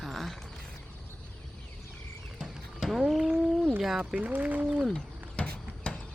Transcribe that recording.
ค่ะ นู่นยาวไปนู่น